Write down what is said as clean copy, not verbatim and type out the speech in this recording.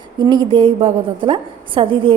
இன்றைக்கி தேவி பாகவதத்தில் சதிதேவி.